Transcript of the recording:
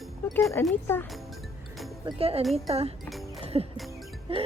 Look at Anita. Look at Anita.